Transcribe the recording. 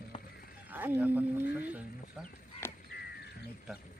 आपण थोडंसं चवीनुसार मीठ टाकू.